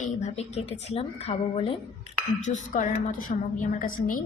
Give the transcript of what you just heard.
এইভাবে কেটেছিলাম খাবো বলে। জুস করার মতো সামগ্রী আমার কাছে নেই।